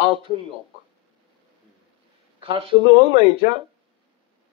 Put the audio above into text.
Altın yok. Karşılığı olmayınca.